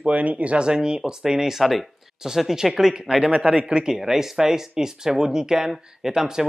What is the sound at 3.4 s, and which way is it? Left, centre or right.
Speech, right.